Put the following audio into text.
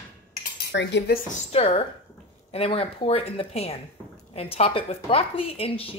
We're gonna give this a stir, and then we're gonna pour it in the pan and top it with broccoli and cheese.